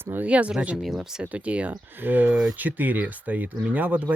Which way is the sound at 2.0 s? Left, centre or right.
Right.